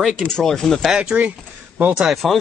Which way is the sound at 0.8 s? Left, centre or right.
Centre.